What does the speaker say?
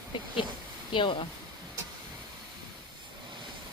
ไปเกี่ยวเอา